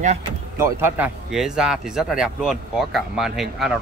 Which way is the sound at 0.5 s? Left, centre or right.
Centre.